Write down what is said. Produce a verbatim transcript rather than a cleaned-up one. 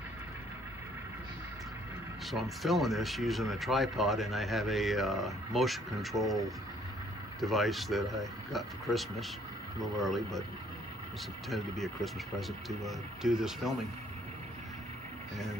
So I'm filming this using a tripod, and I have a uh, motion control device that I got for Christmas, a little early, but it's intended to be a Christmas present to uh, do this filming. And